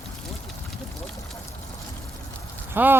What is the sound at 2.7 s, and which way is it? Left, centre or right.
Speech, centre.